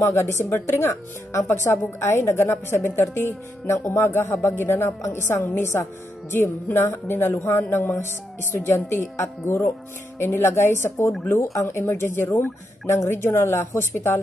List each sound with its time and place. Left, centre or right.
0.0 s speech: left
6.3 s speech: left
11.2 s speech: left